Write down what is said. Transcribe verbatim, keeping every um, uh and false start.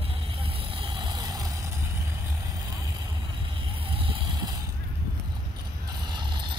(no speech)